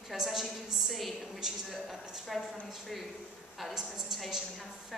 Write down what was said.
Because as you can see, and which is a thread running through this presentation, we have